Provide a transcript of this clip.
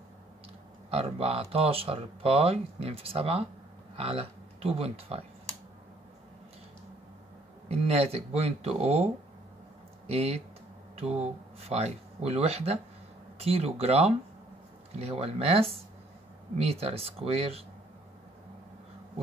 14 pi 2 في 7 على 2.5، الناتج 0.0825، والوحدة كيلو جرام اللي هو ال mass meter square.